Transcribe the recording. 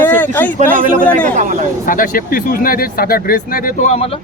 काही सुविधा नाही. साधा सेफ्टी शूज नाही देत, साधा ड्रेस नाही देतो आम्हाला.